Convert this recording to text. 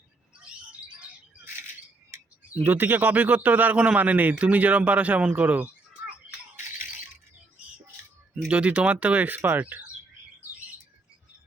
জ্যোতিকে copy করতে হবে তার কোনো মানে নেই, তুমি যেরকম পারো সেমন করো। জ্যোতি তোমার থেকেও এক্সপার্ট।